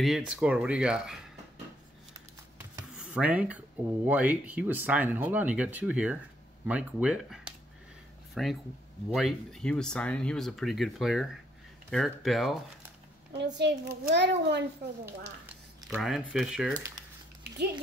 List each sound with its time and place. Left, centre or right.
0.0 s speech: centre
2.7 s speech: centre
13.6 s a child's voice: right
15.9 s speech: centre